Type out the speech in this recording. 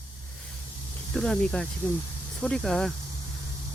귀뚜라미가 지금 소리가.